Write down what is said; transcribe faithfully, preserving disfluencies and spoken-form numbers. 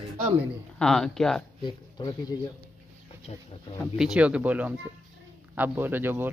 हाँ मैंने। हाँ क्या? एक थोड़ा पीछे जाओ। अच्छा अच्छा। हाँ, पीछे होके बोलो हमसे, आप बोलो जो बोल।